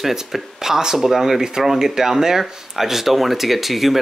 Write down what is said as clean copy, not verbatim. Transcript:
It's possible that I'm going to be throwing it down there. I just don't want it to get too humid.